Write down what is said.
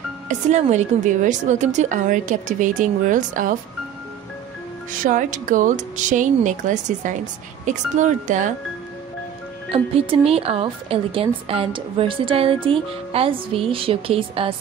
Assalamu alaikum viewers, welcome to our captivating worlds of short gold chain necklace designs. Explore the epitome of elegance and versatility as we showcase a